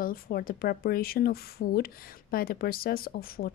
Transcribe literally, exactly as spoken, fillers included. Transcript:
For the preparation of food by the process of.